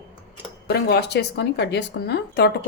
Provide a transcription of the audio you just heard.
శుభ్రంగా వాష్ చేసుకొని కట్ చేసుకున్న తోటకూర.